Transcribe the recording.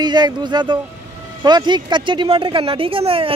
एक दूसरा तो थोड़ा ठीक कच्चे टमाटर करना, ठीक है। मैं।